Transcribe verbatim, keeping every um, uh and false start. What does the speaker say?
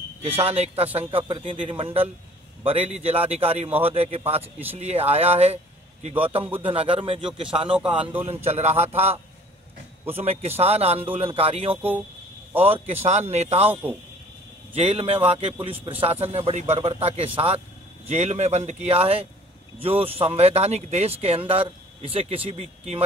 किसान एकता संघ का प्रतिनिधिमंडल बरेली जिलाधिकारी महोदय के पास इसलिए आया है कि गौतम बुद्ध नगर में जो किसानों का आंदोलन चल रहा था, उसमें किसान आंदोलनकारियों को और किसान नेताओं को जेल में वहां के पुलिस प्रशासन ने बड़ी बर्बरता के साथ जेल में बंद किया है, जो संवैधानिक देश के अंदर इसे किसी भी कीमत।